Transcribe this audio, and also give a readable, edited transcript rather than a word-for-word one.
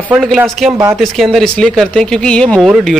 toughened glass की हम बात इसके अंदर इसलिए करते हैं क्योंकि ये मोर